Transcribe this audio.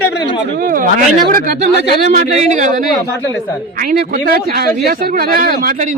ఆయన కూడా గతంలో అదే మాట్లాడింది కదా. మాట్లాడలేదు సార్. ఆయన కొత్త విఎస్ఆర్ కూడా అదే మాట్లాడింది.